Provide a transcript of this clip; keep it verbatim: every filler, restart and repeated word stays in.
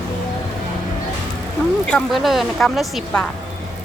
อืมกำเบอร์เลยนะกำละสิบบาท